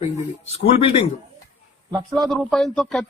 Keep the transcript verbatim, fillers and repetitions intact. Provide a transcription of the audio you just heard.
ఇది school building లక్షలాది రూపాయలతో కట్టి.